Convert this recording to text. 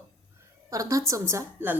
अर्धा चमचा लाल.